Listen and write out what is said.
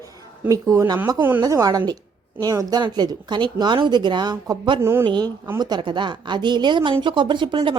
మీకు నమ్మకం ఉన్నది వాడండి, నేను వద్దనట్లేదు. కానీ గానుగ దగ్గర కొబ్బరి నూనె అమ్ముతారు కదా, అది లేదా మన ఇంట్లో కొబ్బరి చిప్పలు ఉంటే.